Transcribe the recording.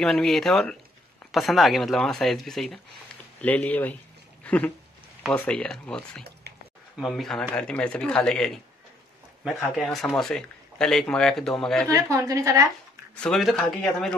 मन भी ये थे और पसंद आ गए, मतलब वहाँ साइज़ भी सही था, ले लिए भाई। बहुत सही है, बहुत सही। मम्मी खाना खा रही थी, मेरे से भी खा ले गई थी। मैं खा के आया हूँ समोसे, पहले एक मंगाया फिर दो मंगाए। फोन क्यों नहीं करा? सुबह भी तो खा के गया था मैं।